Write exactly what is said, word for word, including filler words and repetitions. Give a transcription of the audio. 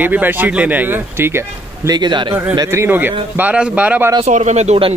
ये भी बेडशीट लेने आई हैं, ठीक है, लेके जा रहे हैं, बेहतरीन हो गया। बारह बारह बारह सौ रुपये में दो डन।